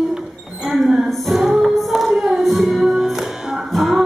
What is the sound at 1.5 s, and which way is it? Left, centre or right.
Music, centre.